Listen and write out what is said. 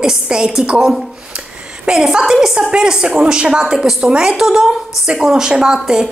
estetico. Bene, fatemi sapere se conoscevate questo metodo, se conoscevate